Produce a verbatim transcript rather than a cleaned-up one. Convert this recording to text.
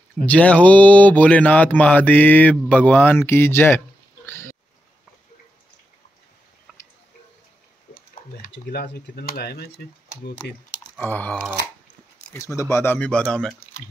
जय हो भोलेनाथ महादेव भगवान की जय। गिलास में कितना लाया मैं इसमें? दो तीन। आहा, इसमें तो बादाम ही बादाम है।